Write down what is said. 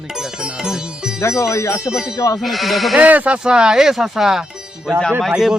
কি আছে না আছে। দেখো ওই আশেপাশে কেউ আছে নাকি দেখো তো। এ চাচা, এ চাচা, ওই যে আমাকে।